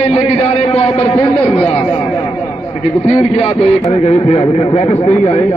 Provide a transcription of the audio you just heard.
लेके जा रहे वहां पर फील्डर, लेकिन फील्ड किया तो एक गए थे, अभी तक वापस नहीं आए।